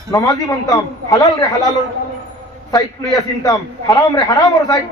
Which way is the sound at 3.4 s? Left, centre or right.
Centre.